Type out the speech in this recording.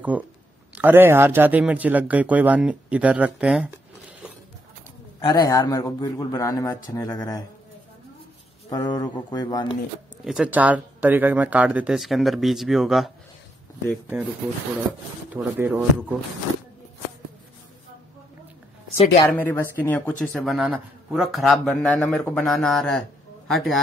देखो, अरे यार ज़्यादा ही मिर्ची लग गई, कोई बात नहीं, इधर रखते हैं। अरे यार मेरे को बिल्कुल बनाने में अच्छा नहीं लग रहा है, पर रुको कोई बात नहीं। इसे चार तरीका में काट देते हैं, इसके अंदर बीज भी होगा, देखते हैं। रुको थोड़ा थोड़ा देर और रुको। सिट यार मेरी बस की नहीं है कुछ इसे बनाना, पूरा खराब बनना है ना, मेरे को बनाना आ रहा है। हट यार।